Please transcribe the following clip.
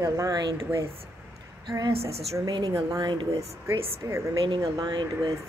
Aligned with her ancestors, remaining aligned with Great Spirit, remaining aligned with